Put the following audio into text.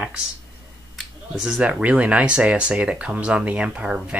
This is that really nice ASA that comes on the Empire